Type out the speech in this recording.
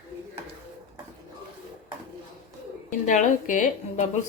இந்த அளவுக்கு பபுள்ஸ்.